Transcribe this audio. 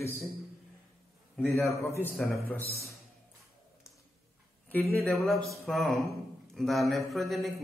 You see, these are opisthonephros. Kidney develops from the nephrogenic